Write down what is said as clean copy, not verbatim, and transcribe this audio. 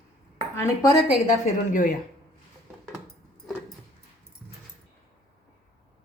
आणि परत एकदा फिरून घेऊया.